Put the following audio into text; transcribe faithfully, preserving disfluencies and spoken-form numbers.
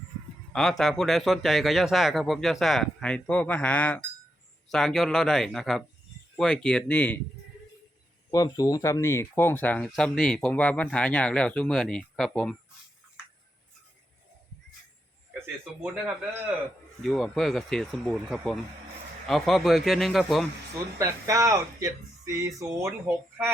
เอาถ้าผู้ใดสนใจก็อย่าซ่าครับผมอย่าซ่าให้โทรมาหา สร้างยนต์เราได้นะครับกล้วยเกียรตินี่ ความสูงซ้ำนี่โค้งสร้างซ้ำนี่ผมว่ามันหายากแล้วซุเมื่อนี่ครับผม เกษตรสมบูรณ์นะครับเด้อ อยู่อำเภอเกษตรสมบูรณ์ครับผม เอาขอเบอร์แค่นึงครับผม ศูนย์แปดเก้าเจ็ดสี่ศูนย์หกห้า